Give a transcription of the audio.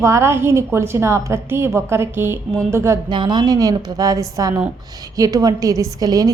వారాహిని కొలిచిన ప్రతి ఒక్కరికి ముందుగా జ్ఞానాన్ని నేను ప్రసాదిస్తాను. ఎటువంటి రిస్క్ లేని.